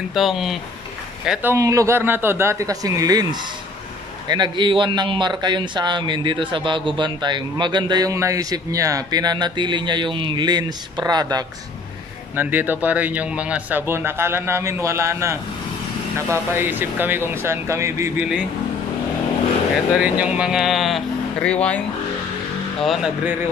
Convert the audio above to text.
Etong lugar na to, dati kasing Lins. Eh nag-iwan ng marka yun sa amin dito sa Bago Bantay. Maganda yung naisip niya. Pinanatili niya yung Lins products. Nandito pa rin yung mga sabon. Akala namin wala na. Napapaisip kami kung saan kami bibili. Ito rin yung mga rewind. Oh, nagre-rewind.